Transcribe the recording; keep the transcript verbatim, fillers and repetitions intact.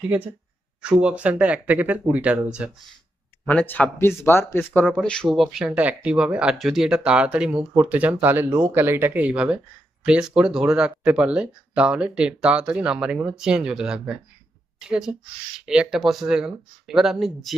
ঠিক আছে? শুভ অপশানটা এক থেকে ফের কুড়িটা রয়েছে, মানে ছাব্বিশ বার প্রেস করার পরে শুভ অপশানটা অ্যাক্টিভ হবে। আর যদি এটা তাড়াতাড়ি মুভ করতে চান তাহলে লো ক্যালোরিটাকে এইভাবে প্রেস করে ধরে রাখতে পারলে তাহলে তাড়াতাড়ি নাম্বারিংগুলো চেঞ্জ হতে থাকবে। ঠিক আছে, এই একটা প্রসেস হয়ে গেল। এবার আপনি যে